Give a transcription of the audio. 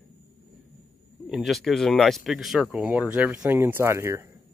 And just goes in a nice big circle and waters everything inside of here.